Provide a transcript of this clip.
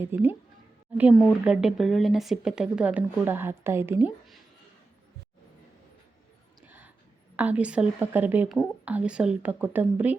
ಇದ್ದೀನಿ. ಹಾಗೆ 3 ಗಡ್ಡೆ ಬೆಳ್ಳುಳ್ಳಿನ ಸಿಪ್ಪೆ ತೆಗೆದು ಅದನ್ನು ಕೂಡ ಹಾಕ್ತಾಯಿದ್ದೀನಿ. ಹಾಗೆ ಸ್ವಲ್ಪ ಕರಿಬೇವು, ಹಾಗೆ ಸ್ವಲ್ಪ ಕೊತ್ತಂಬರಿ.